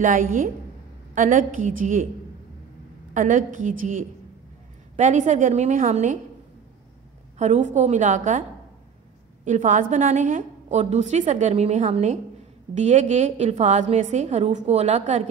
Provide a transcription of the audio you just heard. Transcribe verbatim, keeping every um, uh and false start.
मिलाइए, अलग कीजिए, अलग कीजिए। पहली सरगर्मी में हमने हरूफ को मिलाकर अल्फाज बनाने हैं और दूसरी सरगर्मी में हमने दिए गए अल्फाज में से हरूफ को अलग करके।